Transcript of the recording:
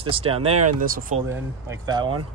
This down there, and this will fold in like that one.